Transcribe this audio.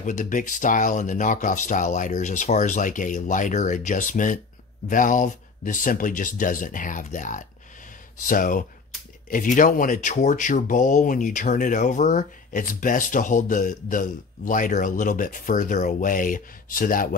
With the Bic style and the knockoff style lighters, as far as like a lighter adjustment valve, this simply just doesn't have that. So if you don't want to torch your bowl when you turn it over, it's best to hold the lighter a little bit further away so that way.